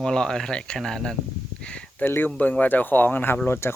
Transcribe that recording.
หัวเราะอะไรขนาดนั้น แต่ลืมเบิ่งว่าเจ้าของนะครับรถเจ้า